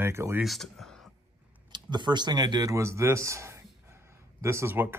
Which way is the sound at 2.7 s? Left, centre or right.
Right.